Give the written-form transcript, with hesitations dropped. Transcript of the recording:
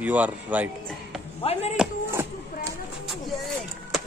You are right. भाई मेरी तू चुप रहना।